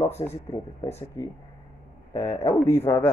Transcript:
1930. Então isso aqui é um livro, na verdade.